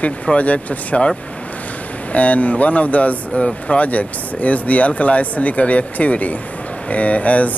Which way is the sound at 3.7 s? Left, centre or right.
Left.